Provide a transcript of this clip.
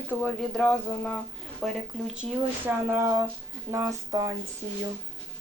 Світло відразу переключилося на станцію.